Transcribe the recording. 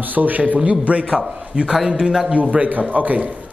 So shameful. You break up. You carry on doing that, you'll break up. Okay.